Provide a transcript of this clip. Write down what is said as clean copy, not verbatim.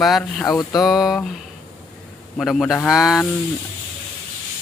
Auto, mudah-mudahan.